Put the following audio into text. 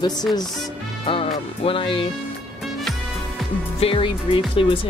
This is when I very briefly was